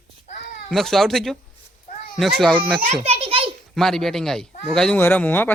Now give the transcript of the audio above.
નકશો આઉટ થઈ ગયો, નકશો આઉટ, નકશો. મારી બેટિંગ આવી. તો ગાઈઝ, હું હરમું હા.